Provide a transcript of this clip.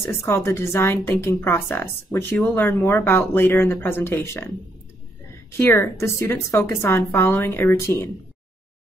Is called the design thinking process, which you will learn more about later in the presentation. Here, the students focus on following a routine.